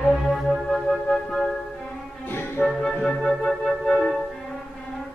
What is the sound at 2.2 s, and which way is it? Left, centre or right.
Music, left.